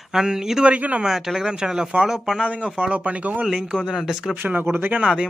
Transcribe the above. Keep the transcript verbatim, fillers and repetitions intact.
And இது வரைக்கும் நம்ம டெலிகிராம் சேனலை ஃபாலோ பண்ணாதீங்க, ஃபாலோ பண்ணிக்கோங்க. லிங்க் வந்து நான் டிஸ்கிரிப்ஷனில் கொடுத்துருக்கேன். நான் அதே.